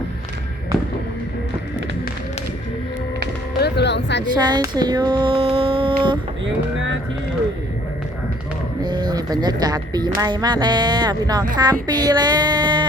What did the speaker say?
ใช่ชโย 1 นาที นี่บรรยากาศปีใหม่มาแล้ว พี่น้องข้ามปีแล้